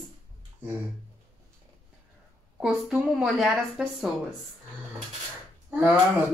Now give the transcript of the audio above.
Costumo molhar as pessoas.